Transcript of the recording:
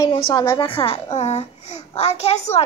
โนซอรัสนะคะ วาดแค่ส่วน